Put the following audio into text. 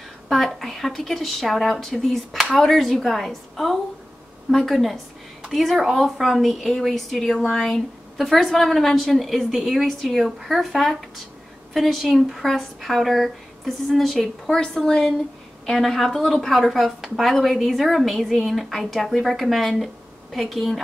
But I have to get a shout out to these powders, you guys. Oh my goodness. These are all from the AOA Studio line. The first one I'm going to mention is the AOA Studio Porefect Finishing Pressed Powder. This is in the shade Porcelain, and I have the little powder puff. By the way, these are amazing. I definitely recommend picking